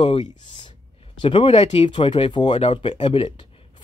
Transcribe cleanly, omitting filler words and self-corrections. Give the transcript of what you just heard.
Release. September 19th, 2024, announcement imminent.